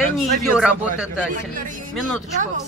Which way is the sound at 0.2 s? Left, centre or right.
Centre.